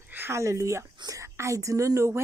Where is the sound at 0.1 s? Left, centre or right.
Right.